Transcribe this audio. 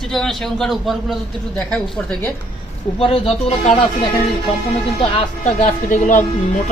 চিটাগাং সেগুন কাঠের উপরগুলো যদি একটু দেখায়, উপর থেকে উপরে যতগুলো কাঠ আছে দেখেন, সম্পূর্ণ কিন্তু আস্তা গাছ কেটে এগুলো মোটা।